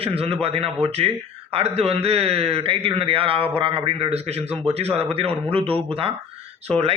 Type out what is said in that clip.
வந்து பார்த்தீங்கன்னா போச்சு. அடுத்து வந்து டைட்டில் வின்னர் யார் ஆக போகிறாங்க அப்படின்ற டிஸ்கஷன்ஸும் போச்சு. ஸோ அதை பற்றின ஒரு முழு தொகுப்பு தான். ஸோ.